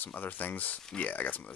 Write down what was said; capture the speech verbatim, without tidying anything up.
Some other things. Yeah, I got some other